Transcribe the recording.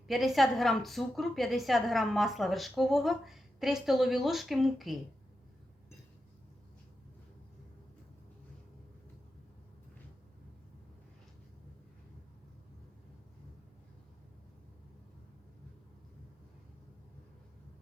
50 грам цукру, 50 грам масла вершкового, 3 столові ложки муки.